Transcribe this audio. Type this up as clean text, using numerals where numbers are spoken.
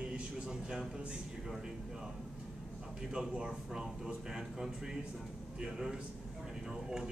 Issues on campus regarding people who are from those banned countries and the others, and all.